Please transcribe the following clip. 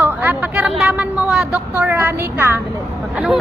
Pakiramdaman mo, Dr. Nika. Anong